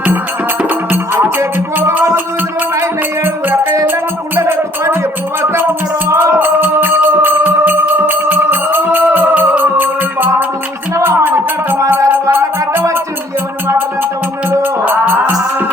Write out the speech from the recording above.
అచ్చేటి పోగవాళ్ళు చూసిన నాయన ఏడు అక్క ఎల్లను కుండలు ఎత్తుకొని ఎప్పుడు వస్తా ఉన్నారు. బాలుడు చూసినవా మణికంఠ మహారాజు వాళ్ళ కంట వచ్చిండు, ఏమని మాటలు అంట ఉన్నాడు.